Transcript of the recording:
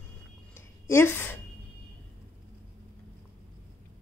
If